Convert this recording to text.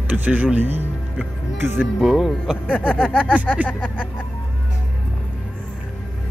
Que c'est joli, que c'est beau.